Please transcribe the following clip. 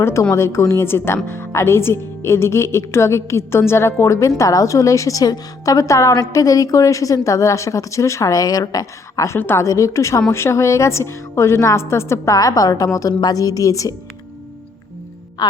তোমাদেরকেও নিয়ে যেতাম। আর এই যে এদিকে একটু আগে কীর্তন যারা করবেন তারাও চলে এসেছেন, তবে তারা অনেকটাই দেরি করে এসেছেন। তাদের আসার কথা ছিল 11:30টায়, আসলে তাদেরও একটু সমস্যা হয়ে গেছে, ওই জন্য আস্তে আস্তে প্রায় 12টা মতন বাজিয়ে দিয়েছে। আর।